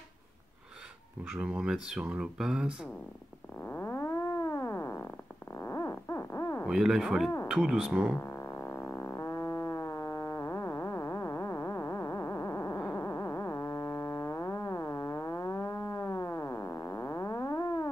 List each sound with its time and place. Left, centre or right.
1.3 s speech: centre
3.6 s synthesizer: left
5.6 s a sound: left
6.7 s a man's voice: centre
8.2 s music: left